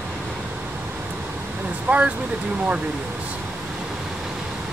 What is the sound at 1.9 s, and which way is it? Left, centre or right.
Speech, right.